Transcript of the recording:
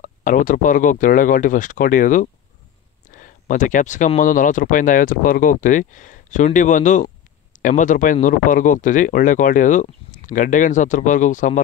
60 ರೂಪಾಯಿವರೆಗೂ ಹೋಗ್ತದೆ. ಒಳ್ಳೆ quality, first quality ಇರೋದು. ಮತ್ತು ಕ್ಯಾಪ್ಸಿಕಮ್ ಬಂದು 40 ರೂಪಾಯಿಂದ 50 ರೂಪಾಯಿವರೆಗೂ ಹೋಗ್ತದೆ. ಶುಂಠಿ ಬಂದು 80 ರೂಪಾಯಿಂದ 100 ರೂಪಾಯಿವರೆಗೂ ಹೋಗ್ತದೆ. ಒಳ್ಳೆ ಕ್ವಾಲಿಟಿ ಅದು. ಗಡ್ಡೆ ಗೆಣಸು 10 ರೂಪಾಯಿವರೆಗೂ ಸಾಂಬಾರು.